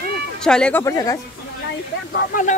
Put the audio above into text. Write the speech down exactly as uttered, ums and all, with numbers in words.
Chaleco por si acaso.